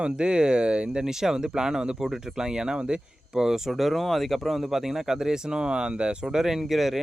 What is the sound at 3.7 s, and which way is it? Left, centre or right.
Speech, centre.